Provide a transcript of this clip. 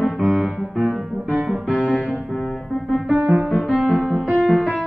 (no speech)